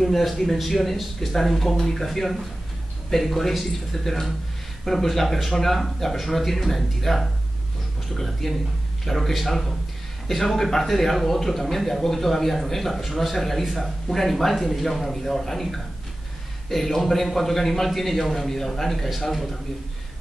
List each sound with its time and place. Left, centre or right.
0.0 s speech: centre